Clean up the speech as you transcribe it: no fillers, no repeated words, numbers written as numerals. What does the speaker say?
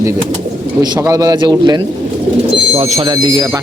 দিবে। ওই সকালবেলা যে উঠলেন সকাল 6টার দিকে।